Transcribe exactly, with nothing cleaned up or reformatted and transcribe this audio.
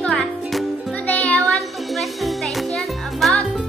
Class. Today I want to presentation about.